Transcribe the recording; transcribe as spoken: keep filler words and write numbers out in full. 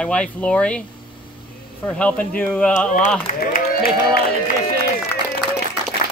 My wife Lori for helping do uh, a lot, making a lot of the dishes.